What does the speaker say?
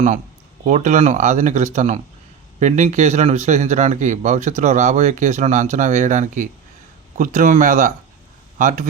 కోర్టులను ఆధునీకరిస్తున్నాం. Pending కేసులను విశ్లేషించడానికి, భవిష్యత్తులో రాబోయే కేసులను అంచనా వేయడానికి కృత్రిమ మేధ.